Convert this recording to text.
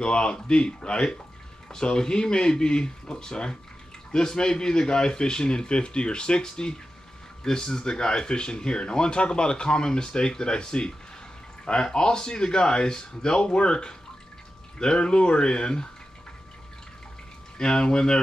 Go out deep, right? So he may be, oh, sorry. This may be the guy fishing in 50 or 60. This is the guy fishing here. And I want to talk about a common mistake that I see. All right, I'll see the guys, they'll work their lure in, and when they're